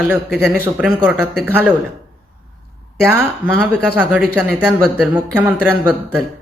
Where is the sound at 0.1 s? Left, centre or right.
Centre.